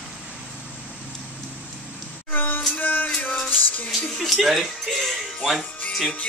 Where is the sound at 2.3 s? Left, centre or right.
Left.